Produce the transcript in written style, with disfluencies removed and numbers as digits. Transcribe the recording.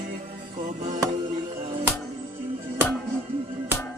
ก็ไม่มีใครจริงๆ